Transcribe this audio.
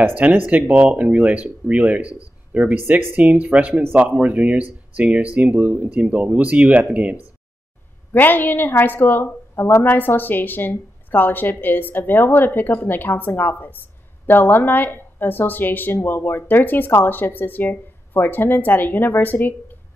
Has tennis, kickball, and relay races. There will be 6 teams: freshmen, sophomores, juniors, seniors, Team Blue, and Team Gold. We will see you at the games. Grand Union High School Alumni Association Scholarship is available to pick up in the counseling office. The Alumni Association will award 13 scholarships this year for attendance at a university,